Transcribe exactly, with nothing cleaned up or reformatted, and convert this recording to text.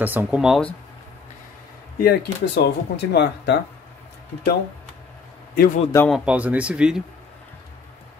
Com o mouse. E aqui, pessoal, eu vou continuar, tá? Então, eu vou dar uma pausa nesse vídeo.